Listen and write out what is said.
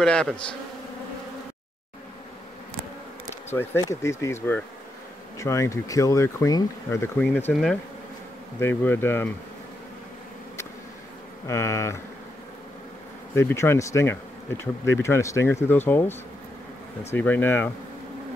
What happens. So I think if these bees were trying to kill their queen, or the queen that's in there, they would they'd be trying to sting her. They'd be trying to sting her through those holes. And see right now,